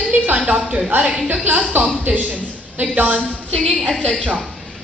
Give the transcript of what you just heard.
Conducted are interclass competitions like dance, singing, etc.